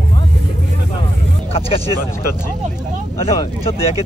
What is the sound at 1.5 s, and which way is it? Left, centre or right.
Speech, centre.